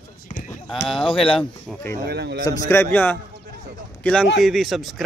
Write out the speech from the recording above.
Ah, okay lang. Okay lang. Okay lang, wala Subscribe nyo ah. Kilang TV, subscribe.